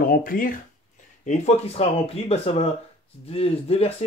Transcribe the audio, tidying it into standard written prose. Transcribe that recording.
Le remplir. Et une fois qu'il sera rempli, bah, ça va se déverser.